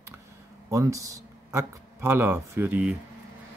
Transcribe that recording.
Und Akpala für die.